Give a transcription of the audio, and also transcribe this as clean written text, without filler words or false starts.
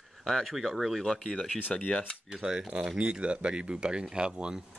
I actually got really lucky that she said yes, because I needed that Betty Boop. I didn't have one.